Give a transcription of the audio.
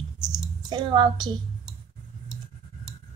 Sei lá o que.